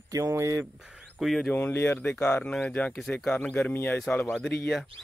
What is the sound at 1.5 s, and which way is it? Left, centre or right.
Speech, left.